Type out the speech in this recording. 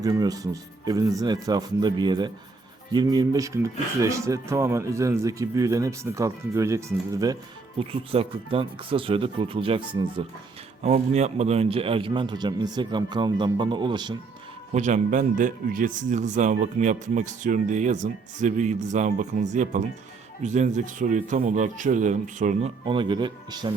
Gömüyorsunuz. Evinizin etrafında bir yere. 20-25 günlük bir süreçte tamamen üzerinizdeki büyülerin hepsini kalktığını göreceksinizdir ve bu tutsaklıktan kısa sürede kurtulacaksınızdır. Ama bunu yapmadan önce Ercüment Hocam Instagram kanalından bana ulaşın. Hocam ben de ücretsiz yıldızname bakımı yaptırmak istiyorum diye yazın. Size bir yıldızname bakımınızı yapalım. Üzerinizdeki soruyu tam olarak çözelim sorunu, ona göre işlem.